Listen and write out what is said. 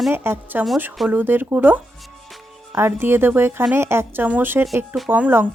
1 চামচ হলুদের গুঁড়ো, আর দিয়ে দেবো এখানে 1 চামচের একটু কম লঙ্কা।